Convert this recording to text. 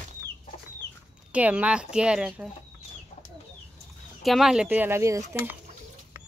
¿Qué más quiere, Rey? ¿Qué más le pide a la vida a usted?